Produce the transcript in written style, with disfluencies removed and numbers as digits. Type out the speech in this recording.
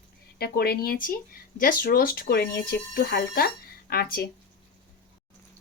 এটা করে নিয়েছি, জাস্ট রোস্ট করে নিয়েছি একটু হালকা আঁচে।